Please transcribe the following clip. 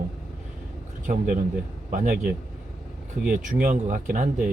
그렇게 하면 되는데, 만약에 그게 중요한 것 같긴 한데.